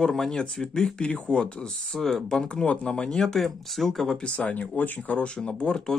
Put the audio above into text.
Монет цветных, переход с банкнот на монеты, ссылка в описании. Очень хороший набор, тоже.